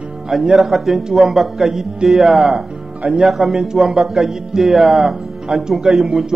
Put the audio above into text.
A ɲaraxaten cuwan bakka yitteya, a ɲaxamen cuwan bakka yitteya, an cunka yimbun.